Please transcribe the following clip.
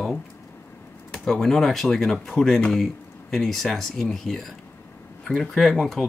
But we're not actually going to put any Sass in here. I'm going to create one called